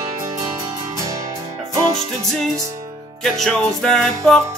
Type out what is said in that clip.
Faut que je te dise quelque chose d'important.